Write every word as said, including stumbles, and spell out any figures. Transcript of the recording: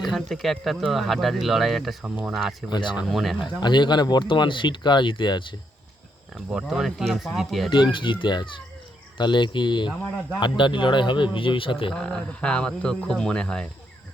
এখান থেকে একটা তো হাড্ডাহাড্ডি লড়াইয়ের একটা সম্ভাবনা আছে বলে আমার মনে হয়। আচ্ছা, এখানে বর্তমান সিট কারা জিতে আছে? বর্তমানে টিএমসি জিতে আছে। টিএমসি জিতে আছে। তাহলে কি হাড্ডাহাড্ডি লড়াই হবে বিজেপির সাথে? হ্যাঁ, আমার তো খুব মনে হয়।